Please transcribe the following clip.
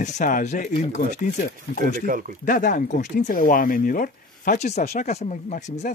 Mesaje în conștiință, în conștiințele oamenilor, faceți așa ca să maximizați.